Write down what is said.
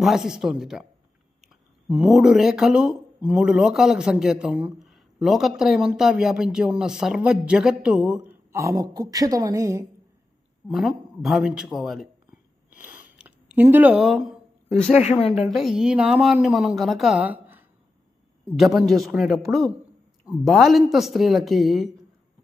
భాసిస్తోందిట. మూడు రేఖలు మూడు లోకాలకు సంకేతం. లోకత్రయమంతా వ్యాపించి ఉన్న సర్వ జగత్తు ఆమె కుక్షితమని మనం భావించుకోవాలి. ఇందులో విశేషం ఏంటంటే, ఈ నామాన్ని మనం కనుక జపం చేసుకునేటప్పుడు బాలింత స్త్రీలకి